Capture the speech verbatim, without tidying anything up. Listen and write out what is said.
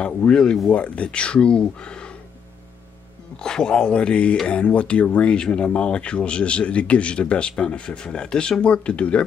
Really what the true quality and what the arrangement of molecules is. It gives you the best benefit for that. There's some work to do there.